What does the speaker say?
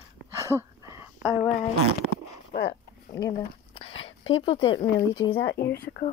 Or why, but you know, people didn't really do that years ago.